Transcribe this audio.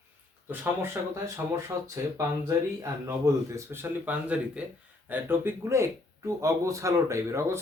তো সমস্যা কোথায়? সমস্যা হচ্ছে পাঞ্জারি আর নবদূতে, স্পেশালি পাঞ্জারিতে টপিকগুলো একটু অগোছালো টাইপের।